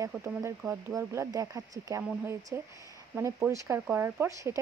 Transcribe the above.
দেখো তোমাদের ঘর দুয়ারগুলো দেখাচ্ছি কেমন হয়েছে, মানে পরিষ্কার করার পর সেটা।